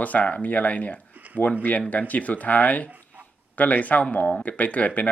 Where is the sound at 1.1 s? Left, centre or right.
Right.